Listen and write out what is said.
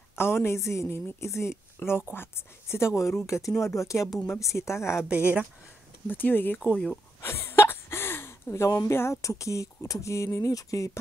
Aone hizi nini, hizi loquats citagwo rungati, no andũ a Kiambu maciĩtaga mbera, matiũĩ Gĩkũyũ. Nikamwambia tuki nini tuki.